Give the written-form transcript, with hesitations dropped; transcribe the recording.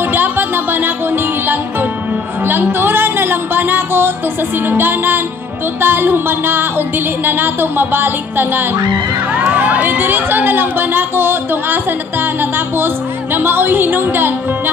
Dapat na ba nako ning ilangtod? Langturan na lang ba nako to sa sinugdanan, total humana og dili na nato mabalik tanan. Idiretso na lang ba nako tong asa na ta natapos na maoy hinungdan na.